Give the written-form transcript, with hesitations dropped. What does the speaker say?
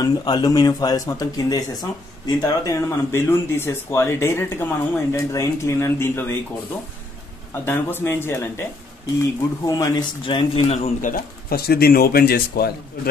Aluminium foils మొత్తం కింద వేసేసాం. దీని తర్వాత ఏంటంటే మనం బెలూన్ తీసేసుకోవాలి. డైరెక్ట్గా మనం ఏంటంటే డ్రైన్ క్లీనర్ దీంట్లో వేయకూడదు. దానికోసం ఏం చేయాలంటే ఈ గుడ్ హోమ్ అనేసి డ్రైన్ క్లీనర్ ఉంది కదా, ఫస్ట్ దీన్ని ఓపెన్ చేసుకోవాలి.